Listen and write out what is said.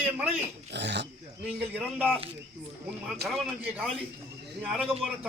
என் மனைவி, நீங்கள் இறந்தால் உன் கணவன் அங்கே காலி, நீ அரக போற.